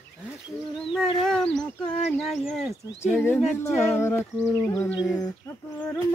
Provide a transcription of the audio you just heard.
Akuru maromo konya Yesu Chege milor akuru maler. Akuru.